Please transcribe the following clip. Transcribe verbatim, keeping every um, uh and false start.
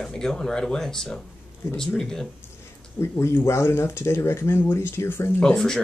Got me going right away. So it was Good to hear. pretty good. Were, were you wowed enough today to recommend Woody's to your friends? Oh, for sure.